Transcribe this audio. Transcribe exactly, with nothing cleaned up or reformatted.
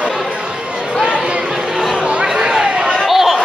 Oh!